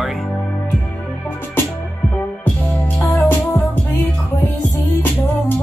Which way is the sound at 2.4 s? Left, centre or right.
Left.